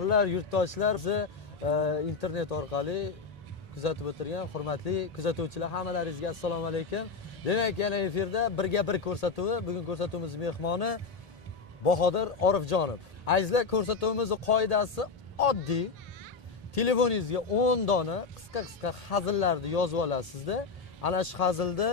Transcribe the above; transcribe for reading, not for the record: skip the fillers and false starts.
Yurtdoshlar, bizni internet orqali kuzatib o'tirgan hurmatli kuzatuvchilar, hammalaringizga assalomu alaykum. Demak, yana efirda Birga bir ko'rsatuvi. Bugun ko'rsatuvimiz mehmoni Bahodir Orifjonov. Azizlar, ko'rsatuvimizni qoidasi oddiy. Telefoningizga 10 dona qisqa-qisqa hazillarni yozib olasizda, ana shu hazilda.